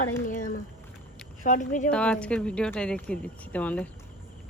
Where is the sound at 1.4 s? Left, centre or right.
Left.